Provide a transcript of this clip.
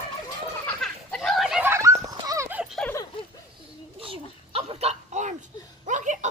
Uppercut arms. Rocket.